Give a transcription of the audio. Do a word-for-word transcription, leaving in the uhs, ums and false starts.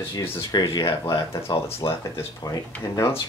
Just use the screws you have left. That's all that's left at this point. And don't